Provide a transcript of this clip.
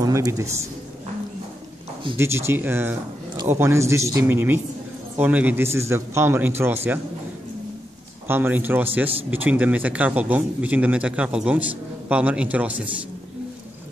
Or maybe this digiti opponens digiti minimi, or maybe this is the palmar interossea, palmar interosseous between the metacarpal bone, between the metacarpal bones, palmar interosseous.